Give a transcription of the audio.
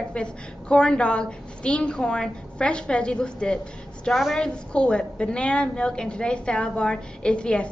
Breakfast, corn dog, steamed corn, fresh veggies with dip, strawberries with Cool Whip, banana milk, and today's salad bar is Fiesta.